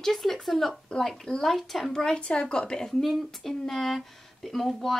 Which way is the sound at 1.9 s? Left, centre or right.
Centre.